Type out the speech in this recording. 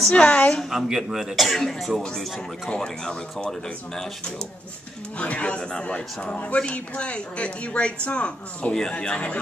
Right. I'm getting ready to go and do some recording. I recorded out in Nashville. I'm getting I write songs. What do you play? You write songs. Oh yeah.